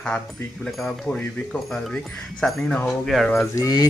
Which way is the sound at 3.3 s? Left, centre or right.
Left.